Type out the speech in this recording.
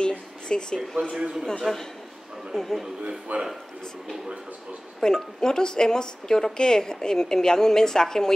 Sí. ¿Cuál sería su mensaje para la gente que nos ve de fuera, que se preocupa por estas cosas? Bueno, nosotros hemos, yo creo que enviado un mensaje muy